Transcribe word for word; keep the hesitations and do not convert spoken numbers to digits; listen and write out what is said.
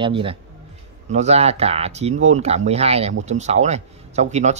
Em nhìn này, nó ra cả chín vôn cả mười hai này, một chấm sáu này, trong khi nó.